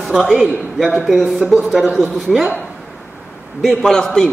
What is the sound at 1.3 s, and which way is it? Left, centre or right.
Speech, right.